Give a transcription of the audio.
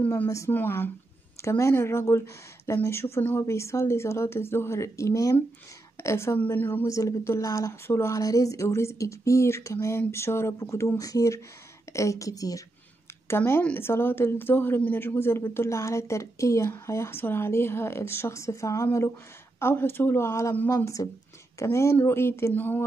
مسموعة. كمان الرجل لما يشوف ان هو بيصلي صلاة الظهر إمام، فمن الرموز اللي بتدل على حصوله على رزق، ورزق كبير، كمان بشارة بقدوم خير كتير. كمان صلاة الظهر من الرموز اللي بتدل على ترقية هيحصل عليها الشخص في عمله أو حصوله على منصب. كمان رؤية ان هو.